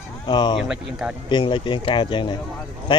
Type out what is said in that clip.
អូ ផ្អៀងលិចផ្អៀងកើត ផ្អៀងលិចផ្អៀងកើតចឹងណា។